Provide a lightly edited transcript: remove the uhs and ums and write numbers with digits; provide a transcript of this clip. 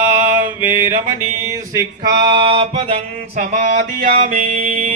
वेरमणि सिक्खापदं समादियामि।